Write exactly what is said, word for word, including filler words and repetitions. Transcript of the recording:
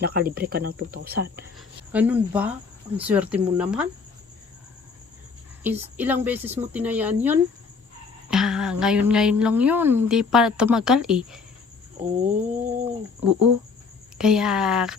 Nakalibre ka ng two thousand. Ganun ba? Ang swerte mo naman. Is, ilang beses mo tinayaan yun? Ah, ngayon-ngayon lang yun. Hindi pa tumagal eh. Oh. Oo. Kaya.